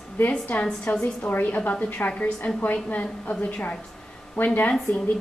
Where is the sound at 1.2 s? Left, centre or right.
Left.